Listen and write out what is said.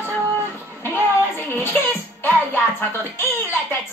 Ez és kész! Eljátszhatod életed.